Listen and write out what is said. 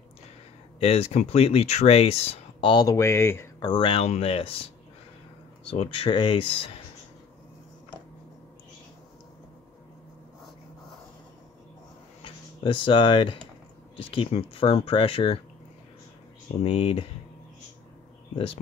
is completely trace all the way around this. So we'll trace this side, just keeping firm pressure. We'll need this.